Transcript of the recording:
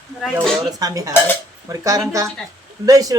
एवढ्यावरच आम्ही आहे बरं, कारण का लय.